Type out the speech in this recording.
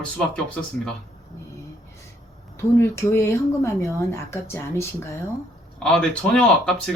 수밖에 없었습니다. 네. 돈을 교회에 헌금하면 아깝지 않으신가요? 아, 네, 전혀 아깝지가